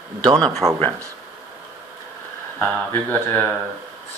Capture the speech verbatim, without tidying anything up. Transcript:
Donor programs. Uh, we've got a